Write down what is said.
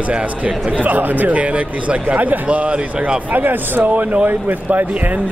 His ass kicked, like the German mechanic. He's like got the blood. He's like, oh. I got so annoyed with by the end.